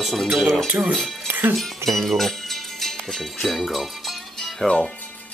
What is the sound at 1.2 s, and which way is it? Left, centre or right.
Music, right.